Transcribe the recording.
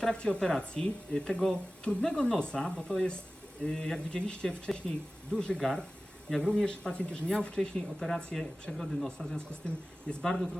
W trakcie operacji tego trudnego nosa, bo to jest, jak widzieliście wcześniej, duży garb, jak również pacjent już miał wcześniej operację przegrody nosa, w związku z tym jest bardzo